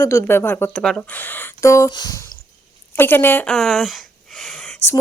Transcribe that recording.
দুধ ব্যবহার করতে পারো। তো এখানে।